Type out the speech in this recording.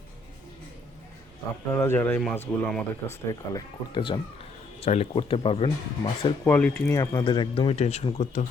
আপনারা যারা এই মাছগুলো আমাদের কাছ থেকে কালেক্ট করতে চান, চাইলে করতে পারবেন। মাছের কোয়ালিটি নিয়ে আপনাদের একদমই টেনশন করতে।